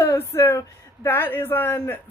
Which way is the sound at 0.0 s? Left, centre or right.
Left.